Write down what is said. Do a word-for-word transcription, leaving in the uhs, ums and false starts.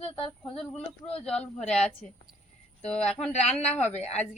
তার খোঁজলগুলো পুরো জল ভরে আছে। তো এখন রান্না হবে আজকে।